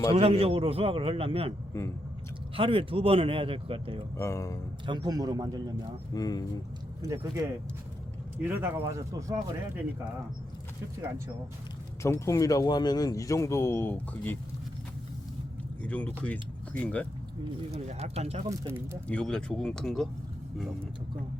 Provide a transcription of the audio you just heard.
정상적으로 수확을 하려면 하루에 두 번은 해야 될 것 같아요. 정품으로 만들려면. 근데 그게 이러다가 와서 또 수확을 해야 되니까 쉽지가 않죠. 정품이라고 하면은 이 정도 크기, 이 정도 크기인가요? 이거는 약간 작은 편인데. 이거보다 조금 큰 거? 조금 더 커.